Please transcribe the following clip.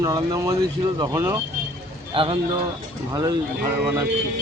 নরেন্দ্র মোদী ছিল তখনও, এখন তো ভালোই ভালো বানাচ্ছে।